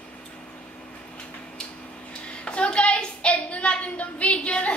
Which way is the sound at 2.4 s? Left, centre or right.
Left.